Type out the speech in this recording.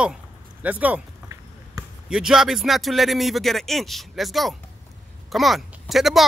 Let's go. Your job is not to let him even get an inch. Let's go. Come on. Take the ball.